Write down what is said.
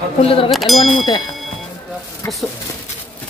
كل درجات ألوانه متاحة. بصوا.